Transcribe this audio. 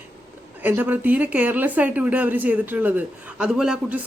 എന്താ പറയുക, തീരെ കെയർലെസ് ആയിട്ട് വിടുക അവർ ചെയ്തിട്ടുള്ളത്. അതുപോലെ ആ കുട്ടി.